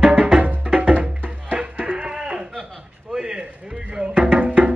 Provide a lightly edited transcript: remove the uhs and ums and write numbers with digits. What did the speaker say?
Oh yeah, here we go.